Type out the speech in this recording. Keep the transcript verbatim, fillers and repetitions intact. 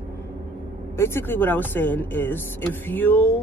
Basically what I was saying is, if you